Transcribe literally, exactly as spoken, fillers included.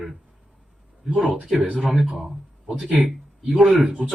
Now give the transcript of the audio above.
이거를 어떻게 매수를 합니까? 어떻게 이거를 고점